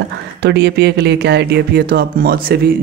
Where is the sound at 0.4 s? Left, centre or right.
Right.